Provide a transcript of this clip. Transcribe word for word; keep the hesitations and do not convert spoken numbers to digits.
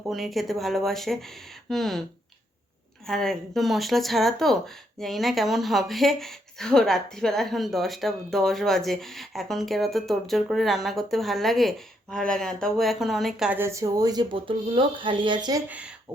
পনির খেতে ভালোবাসে। হুম, আর একদম মশলা ছাড়া তো জানি না কেমন হবে। তো রাত্রিবেলা এখন দশটা দশ বাজে, এখন কি আর অত তোড়জোড় করে রান্না করতে ভাল লাগে? ভালো লাগে না। তবু এখন অনেক কাজ আছে, ওই যে বোতলগুলো খালি আছে।